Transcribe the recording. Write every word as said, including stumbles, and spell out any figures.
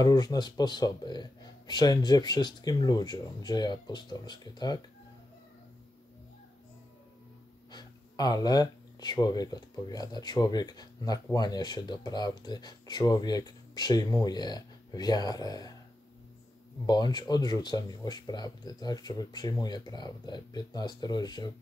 Różne sposoby. Wszędzie wszystkim ludziom. Dzieje apostolskie, tak? Ale człowiek odpowiada, człowiek nakłania się do prawdy, człowiek przyjmuje wiarę, bądź odrzuca miłość prawdy, tak? Człowiek przyjmuje prawdę. piętnasty rozdział.